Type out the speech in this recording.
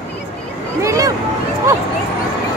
मेरे लिए।